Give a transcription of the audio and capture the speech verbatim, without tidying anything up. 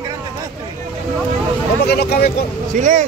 ¿Cómo que no cabe? Silencio.